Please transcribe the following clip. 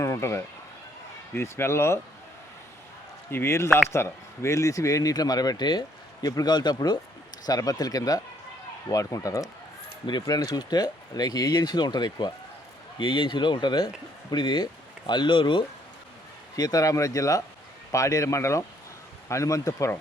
ఉంటుంది. దీని స్మెల్. ఈ వేర్లు దాస్తారు. వేర్లు తీసి వేడి నీటిలో మరబెట్టి ఎప్పుడు కావాలంటే అప్పుడు సరబత్తుల కింద వాడుకుంటారు. మీరు ఎప్పుడైనా చూస్తే లైక్ ఏజెన్సీలో ఉంటుంది, ఎక్కువ ఏజెన్సీలో ఉంటుంది. ఇప్పుడు ఇది అల్లూరి సీతారామరాజు జిల్లా పాడేరు మండలం హనుమంతపురం.